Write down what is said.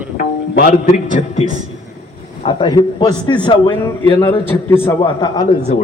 12 त्रिक 36. आता हे 35ावं येणारं 36ावं आता आलं जवळ.